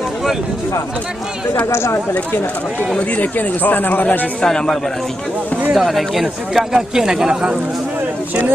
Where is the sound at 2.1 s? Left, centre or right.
Left.